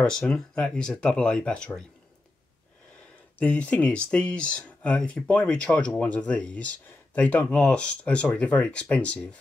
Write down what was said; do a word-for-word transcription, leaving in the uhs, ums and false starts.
Comparison, that is a double A battery. The thing is, these, uh, if you buy rechargeable ones of these, they don't last, oh sorry, they're very expensive.